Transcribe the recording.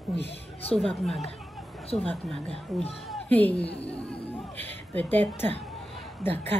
Wi, Sovak Maga. Sovak Maga, wi. Petèt, dans.